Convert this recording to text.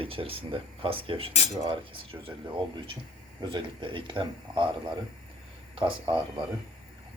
İçerisinde kas gevşetici ve ağrı kesici özelliği olduğu için özellikle eklem ağrıları, kas ağrıları,